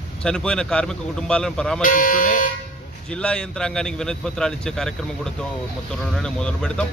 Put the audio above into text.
చనిపోయిన కార్మిక కుటుంబాలను పరామర్శిస్తూనే జిల్లా యంత్రాంగానికి వినతి పత్రాలు ఇచ్చే కార్యక్రమం కూడా త్వరలోనే మొదలు పెడతాం.